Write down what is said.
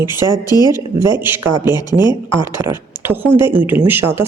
Yüksəldir və iş qabiliyyətini artırır. Toxum və üyüdülmüş halda.